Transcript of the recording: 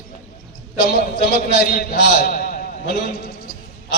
चमकणारी धार म्हणून.